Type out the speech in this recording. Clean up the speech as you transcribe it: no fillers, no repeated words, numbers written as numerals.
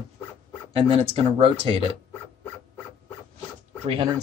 And then it's going to rotate it 360.